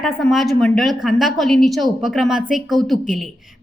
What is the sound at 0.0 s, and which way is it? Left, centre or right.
A woman's voice, centre.